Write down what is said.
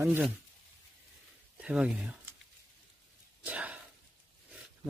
완전 대박이네요. 자.